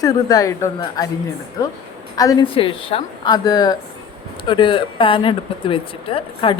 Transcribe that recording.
ചെറുതായിട്ടൊന്ന് അരിഞ്ഞെടുത്തു. അതിനുശേഷം അത് ഒരു പാൻ അടുപ്പത്ത് വെച്ചിട്ട്.